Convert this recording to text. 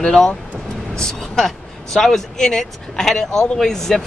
It all. So I was in it. I had it all the way zipped.